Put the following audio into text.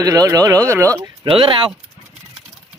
Rửa cái rau.